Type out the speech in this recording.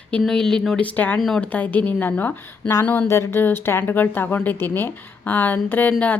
ಇನ್ನು ಇಲ್ಲಿ ನೋಡಿ, ಸ್ಟ್ಯಾಂಡ್ ನೋಡ್ತಾ ಇದ್ದೀನಿ ನಾನು. ನಾನು ಒಂದೆರಡು ಸ್ಟ್ಯಾಂಡ್ಗಳು ತಗೊಂಡಿದ್ದೀನಿ. ಅಂದರೆ.